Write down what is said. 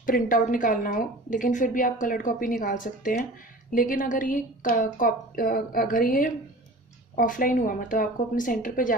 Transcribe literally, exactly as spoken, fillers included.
Print out निकालना हो, लेकिन फिर भी आप कलर्ड कॉपी निकाल सकते हैं। लेकिन अगर ये अगर ये ऑफलाइन हुआ, मतलब आपको अपने सेंटर पे जा।